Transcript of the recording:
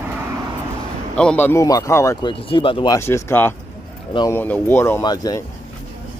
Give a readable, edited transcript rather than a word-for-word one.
I'm about to move my car right quick because he about to wash his car. I don't want no water on my jank.